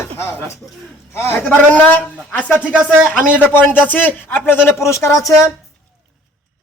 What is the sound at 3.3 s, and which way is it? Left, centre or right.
A man's voice, left.